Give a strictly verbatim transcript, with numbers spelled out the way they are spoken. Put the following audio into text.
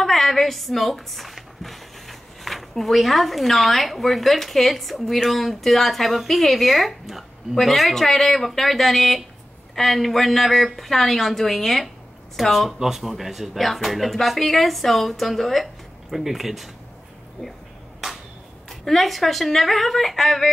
Have I ever smoked? We have not. We're good kids. We don't do that type of behavior. No. We've never smoke. tried it. We've never done it. And we're never planning on doing it. So don't smoke, don't smoke, guys. It's bad for your yeah, it's bad for you guys, so don't do it. We're good kids. Yeah. The next question. Never have I ever